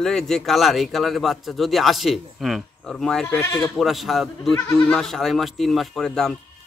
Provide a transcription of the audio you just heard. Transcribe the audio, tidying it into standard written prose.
যে কালার, এই কালারের বাচ্চা যদি আসে ওর মায়ের পেট থেকে পুরো 2 মাস, 2.5 মাস, 3 মাস পরে দাম।